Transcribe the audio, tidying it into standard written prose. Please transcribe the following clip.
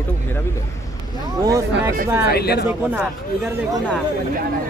मेरा भी लो। वो स्नैक्स बार, इधर देखो ना, इधर देखो ना।